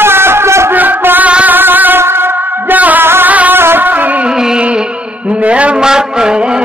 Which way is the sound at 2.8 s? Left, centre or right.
Right.